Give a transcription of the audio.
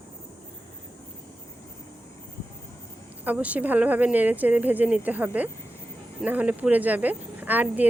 অবশ্যই ভালোভাবে নেড়ে চেড়ে ভেজে নিতে হবে, না হলে পুড়ে যাবে। আর দিয়ে